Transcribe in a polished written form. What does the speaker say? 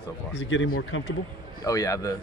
So far. Is it getting more comfortable? Oh yeah, the